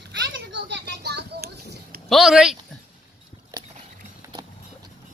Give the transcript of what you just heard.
I'm gonna go get my goggles. All right.